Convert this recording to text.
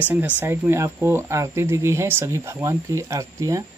संग साइड में आपको आरती दी गई है, सभी भगवान की आरतियाँ।